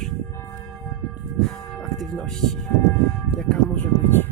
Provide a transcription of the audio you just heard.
Aktywności, jaka może być.